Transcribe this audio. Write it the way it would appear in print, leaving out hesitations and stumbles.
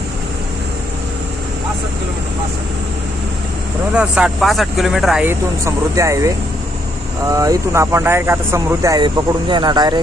65 kilometre, 65. तर मित्रांनो, 60-65 kilometre आहे इथून समृद्धी हायवे. इथून आपण डायरेक्ट आता समृद्धी हायवे पकडून घ्या ना डायरेक्ट.